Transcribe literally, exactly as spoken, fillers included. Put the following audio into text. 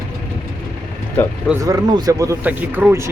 Так, розвернувся, бо тут такі кручі.